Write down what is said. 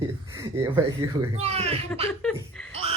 એમાં કેવું હોય?